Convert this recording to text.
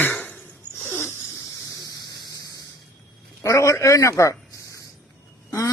Ora ora enak.